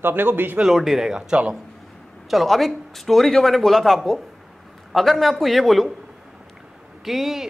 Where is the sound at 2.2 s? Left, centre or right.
Centre.